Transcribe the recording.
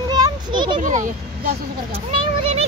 नहीं, मुझे नहीं।